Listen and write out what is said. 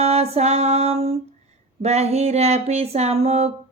బహిరపి.